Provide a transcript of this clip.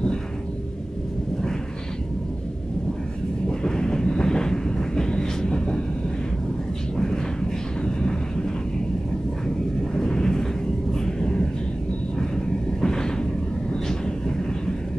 (no speech)